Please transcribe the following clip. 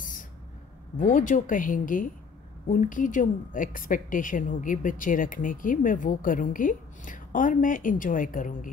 वो जो कहेंगे, उनकी जो एक्सपेक्टेशन होगी बच्चे रखने की, मैं वो करूँगी और मैं इंजॉय करूँगी।